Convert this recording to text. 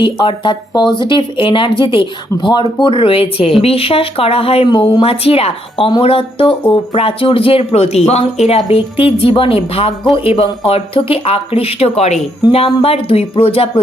অর্থাৎ পজিটিভ এনার্জিতে ভরপুর রয়েছে। বিশ্বাস করা হয় মৌমাছিরা অমরত্ব ও প্রাচুর্যের প্রতীক এবং এরা ব্যক্তির জীবনে ভাগ্য এবং অর্থকে আকৃষ্ট করে। নাম্বার 2, প্রজাপতি।